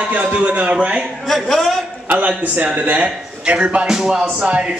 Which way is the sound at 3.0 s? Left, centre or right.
Right.